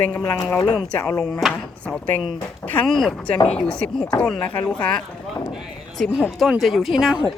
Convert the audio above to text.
เต็งกำลังเราเริ่มจะเอาลงนะคะ เสาเต็งทั้งหมดจะมีอยู่ 16 ต้นนะคะ ลูกค้า 16 ต้นจะอยู่ที่หน้า 6